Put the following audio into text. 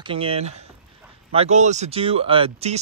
In. My goal is to do a